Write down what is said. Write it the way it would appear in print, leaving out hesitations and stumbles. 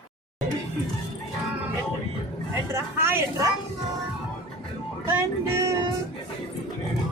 ఎట్రా? హాయ్ ఎట్రా? పండు.